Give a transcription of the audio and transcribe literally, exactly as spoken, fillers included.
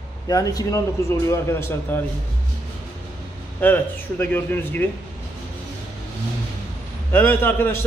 Yani iki bin on dokuz oluyor arkadaşlar tarihi. Evet, şurada gördüğünüz gibi. Evet arkadaşlar.